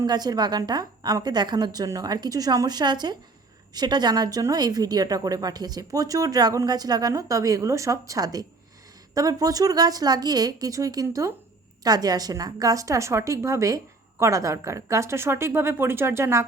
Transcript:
গাছের বাগানটা আমাকে দেখানোর জন্য, আর কিছু সমস্যা আছে সেটা জানার জন্য এই ভিডিওটা করে পাঠিয়েছে। প্রচুর ড্রাগন গাছ লাগানো, তবে এগুলো সব ছাদে। তবে প্রচুর গাছ লাগিয়ে কিছুই কিন্তু কাজে আসে না, গাছটা সঠিকভাবে করা দরকার। গাছটা সঠিকভাবে পরিচর্যা না।